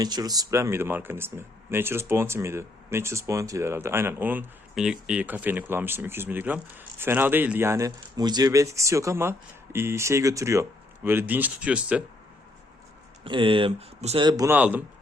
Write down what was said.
Nature's Supreme miydi markanın ismi? Nature's Bounty miydi? Nature's Bounty'ydi herhalde. Aynen, onun kafeini kullanmıştım, 200 mg. Fena değildi yani, mucizevi bir etkisi yok ama şey götürüyor. Böyle dinç tutuyor size. Bu sene de bunu aldım.